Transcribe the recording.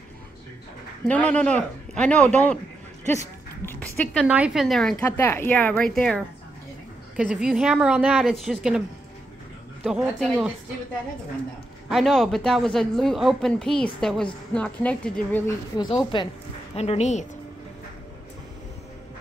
No, no, no, no. I know, don't. Just stick the knife in there and cut that. Yeah, right there. Because if you hammer on that, it's just going to, the whole thing will. That's what I just did with that other one, though. I know, but that was a open piece that was not connected to really, it was open underneath.